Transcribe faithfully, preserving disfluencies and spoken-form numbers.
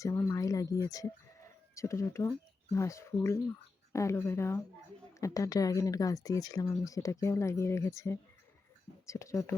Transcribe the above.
আমার মাই লাগিয়েছে। ছোটো ছোটো ঘাস ফুল, অ্যালোভেরা, একটা ড্রাগনের গাছ দিয়েছিলাম আমি, সেটাকেও লাগিয়ে রেখেছে। ছোটো ছোটো।